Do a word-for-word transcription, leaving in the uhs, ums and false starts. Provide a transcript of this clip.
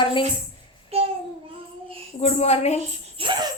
Morning, good morning.